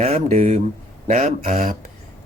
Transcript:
น้ำดื่ม น้ำอาบ